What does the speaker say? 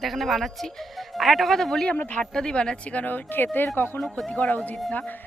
এখানে বানাচ্ছি। আর একটা কথা বলি, আমরা ধারটা দিয়ে বানাচ্ছি, কারণ ক্ষেতের কখনো ক্ষতি করা উচিত না।